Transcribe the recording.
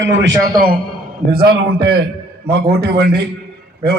100% నిజాలు ఉంటే మాకు ఓటు ఇవ్వండి. మేము.